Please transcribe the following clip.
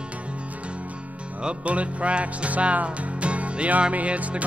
A bullet cracks the sound, the army hits the